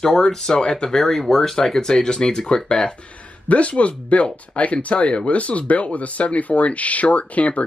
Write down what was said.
So at the very worst, I could say it just needs a quick bath. This was built, I can tell you, this was built with a 74-inch short camper